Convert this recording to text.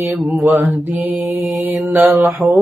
واهدنا.